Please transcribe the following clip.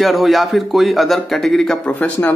हो या फिर कोई अदर कैटेगरी का प्रोफेशनल।